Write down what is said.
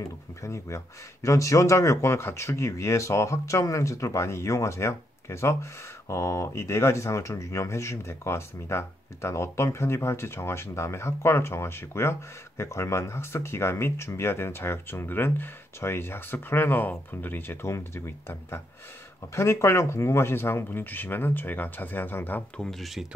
높은 편이고요. 이런 지원 자격 요건을 갖추기 위해서 학점은행 제도를 많이 이용하세요. 그래서 이 네 가지 사항을 좀 유념해 주시면 될 것 같습니다. 일단 어떤 편입을 할지 정하신 다음에 학과를 정하시고요. 그에 걸맞는 학습 기간 및 준비해야 되는 자격증들은 저희 이제 학습 플래너 분들이 이제 도움드리고 있답니다. 편입 관련 궁금하신 사항 문의 주시면은 저희가 자세한 상담 도움드릴 수 있도록.